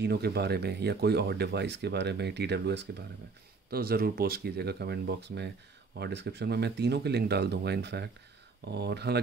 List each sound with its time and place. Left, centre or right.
0.0 s speech: right